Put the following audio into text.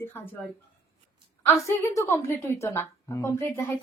কাজ আর আজকে কিন্তু কমপ্লিট হইতো না, কমপ্লিট দেখাই।